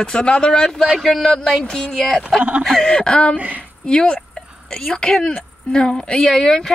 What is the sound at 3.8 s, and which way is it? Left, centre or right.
Speech, centre.